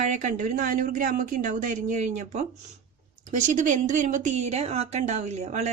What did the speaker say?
വാഴക്കണ്ട് ഒരു 400 ഗ്രാമൊക്കെ ഉണ്ടാവും ഇത് അരിഞ്ഞു കഴിഞ്ഞപ്പോൾ. പക്ഷെ ഇത് വെന്ത് വരുമ്പോൾ തീരെ ആക്കണ്ടാവില്ല.